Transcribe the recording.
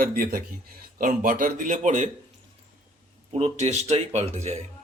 দিয়ে থাকি, কারণ বাটার দিলে পরে পুরো টেস্টটাই পাল্টে যায়।